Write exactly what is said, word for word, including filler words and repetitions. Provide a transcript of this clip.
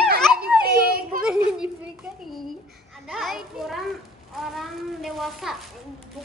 Bukan dipegang. Ada ukuran orang dewasa.